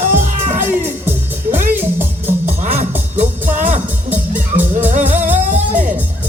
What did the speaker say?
เฮ้ย มาลงมา เอ้ย